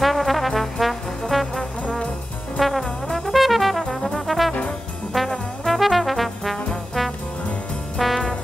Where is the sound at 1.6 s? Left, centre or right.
Left.